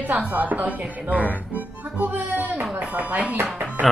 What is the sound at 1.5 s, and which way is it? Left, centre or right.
Music, right.